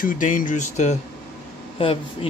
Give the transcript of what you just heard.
Too dangerous to have, you